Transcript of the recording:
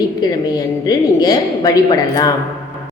வெள்ளிக்கிழமை அன்று நீங்கள் வழிபடலாம்.